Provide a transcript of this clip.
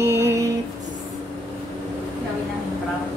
Gawin namin brown.